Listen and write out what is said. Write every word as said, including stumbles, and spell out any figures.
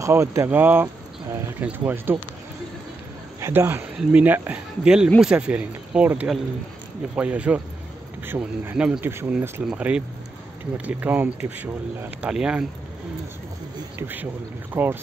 خوات دابا آه كنتواجدوا حدا الميناء ديال المسافرين، ال port ديال les voyageurs. كيمشيو من هنا، من كيمشيو الناس للمغرب كما قلت لكم، كيمشيو للطاليان، كيمشيو للكورس.